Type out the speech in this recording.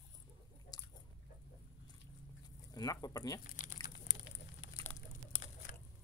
Enak peppernya.